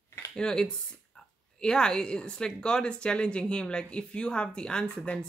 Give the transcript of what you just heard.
You know, it's like God is challenging him. Like, if you have the answer, then